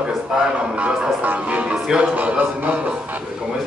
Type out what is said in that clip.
Que está en la municipalidad hasta el 2018, ¿verdad? Si no, pues, como dice.